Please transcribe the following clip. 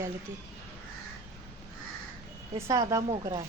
आले की. हे साधा मोगरा आहे.